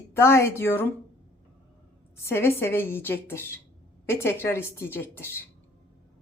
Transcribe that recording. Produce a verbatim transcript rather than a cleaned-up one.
İddia ediyorum, seve seve yiyecektir ve tekrar isteyecektir.